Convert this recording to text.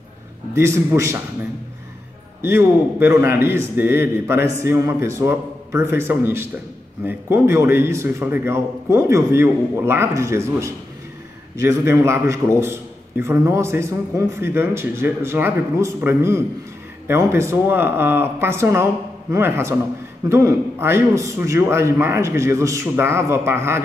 Desembuchar, né? E pelo nariz dele, parecia uma pessoa perfeccionista, né? Quando eu olhei isso, eu falei, legal. Quando eu vi o lábio de Jesus, Jesus tem um lábio grosso. E eu falei, nossa, isso é um confidente. Lábio grosso, para mim, é uma pessoa passional, não é racional. Então, aí surgiu a imagem que Jesus estudava barraca.